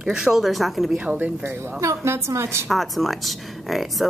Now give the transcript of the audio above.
Your shoulder's not going to be held in very well. No, not so much. Not so much. All right, so.